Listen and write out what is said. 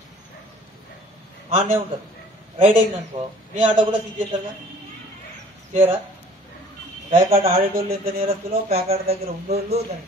ఆడనే ఉంటారు. రైడ్ అయింది అనుకో, మీ ఆటో కూడా సీజ్ చేస్తారుగా, చేయరా? పేకాట ఆడేటోళ్ళు ఎంత నేరస్తులో పేకాట దగ్గర ఉండోళ్ళు దాన్ని.